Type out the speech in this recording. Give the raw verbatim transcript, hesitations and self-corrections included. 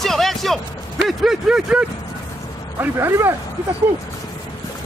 Réaction. Vite, vite, vite, vite. Arrivez, arrivez. Tout à coup.